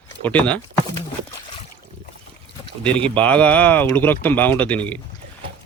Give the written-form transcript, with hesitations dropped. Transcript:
కొట్టిందా? దీనికి బాగా ఉడుకు రక్తం బాగుంటుంది దీనికి.